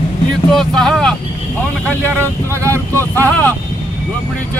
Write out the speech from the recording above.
మీతో సహా పవన్ కళ్యాణ్ గారితో సహా దోపిడీ.